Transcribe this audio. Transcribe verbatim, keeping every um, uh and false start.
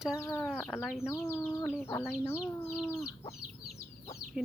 จ้าอะไรเนาะเลขอะไรเนาะ พี่